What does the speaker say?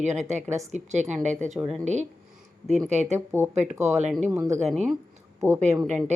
వీడియోనైతే ఎక్కడ స్కిప్ చేయకండి అయితే చూడండి. దీనికైతే పోపు పెట్టుకోవాలండి ముందుగానే. పోపు ఏమిటంటే